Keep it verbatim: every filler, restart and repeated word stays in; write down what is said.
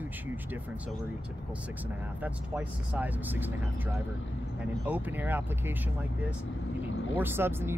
Huge, huge difference over your typical six and a half. That's twice the size of a six and a half driver. And in open air application like this, you need more subs than you